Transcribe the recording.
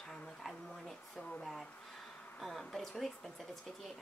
Time. Like, I want it so bad. But it's really expensive. It's $58.